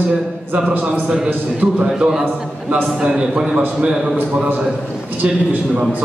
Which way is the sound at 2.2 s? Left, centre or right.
Right.